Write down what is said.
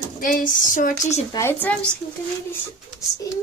Deze soort die zit buiten. Misschien kunnen jullie zien.